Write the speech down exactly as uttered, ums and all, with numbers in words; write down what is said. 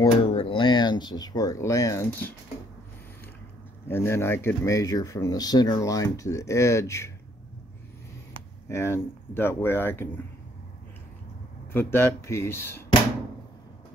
Wherever it lands is where it lands. And then I could measure from the center line to the edge, and that way I can put that piece.